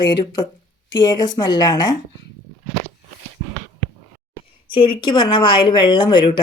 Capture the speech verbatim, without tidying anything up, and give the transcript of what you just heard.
ഒരു പ്രത്യേക സ്മെല്ലാണ്. ശരിക്കും പറഞ്ഞാൽ വായിൽ വെള്ളം വരും കേട്ടോ.